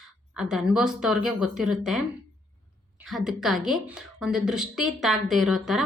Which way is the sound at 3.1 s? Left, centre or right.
Centre.